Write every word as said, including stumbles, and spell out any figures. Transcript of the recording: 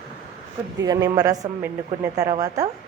కొద్దిగా నిమ్మరసం పిండుకున్న తర్వాత.